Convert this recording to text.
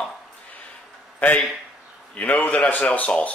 Hey, you know that I sell salsa.